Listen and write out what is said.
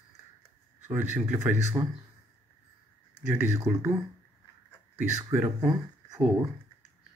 So I'll simplify this one. Z is equal to p square upon 4.